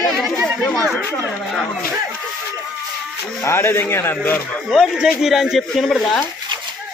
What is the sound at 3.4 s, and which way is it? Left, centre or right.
Speech, left.